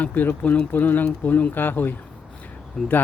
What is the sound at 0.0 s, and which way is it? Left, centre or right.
Speech, left.